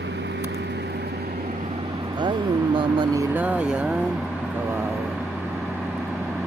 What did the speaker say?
Ay, yung mga Manila, yan. Kawawa.